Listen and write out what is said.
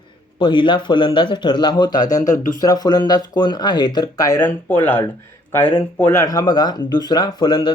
पहिला फलंदाज ठरला होता. त्यानंतर दुसरा फलंदाज कोण आहे? तर कायरन पोलार्ड. कायरन पोलार्ड हा बघा दुसरा फलंदाज.